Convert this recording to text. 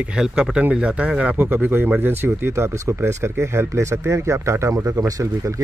एक हेल्प का बटन मिल जाता है, अगर आपको कभी कोई इमरजेंसी होती है तो आप इसको प्रेस करके हेल्प ले सकते हैं कि आप टाटा motor commercial vehicle की।